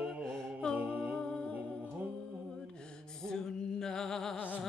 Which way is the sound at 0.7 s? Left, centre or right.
Right.